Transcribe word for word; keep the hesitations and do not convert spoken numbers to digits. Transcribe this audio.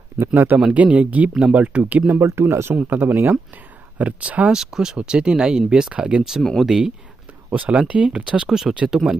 Nikna gita man·gen ia gift number two, gift number two na·song nikna gita man·enga. Ritchasku socheti nai invest ka·genchim ong·ode o salanti ritchasku sochetok man.